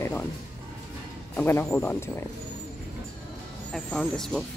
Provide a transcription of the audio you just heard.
It on. I'm gonna hold on to it. I found this wolf.